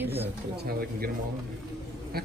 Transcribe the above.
Yeah, that's how they can get them all in there.